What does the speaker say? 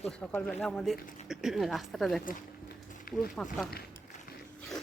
তো সকালবেলা আমাদের রাস্তাটা দেখো পুরো ফাঁকা।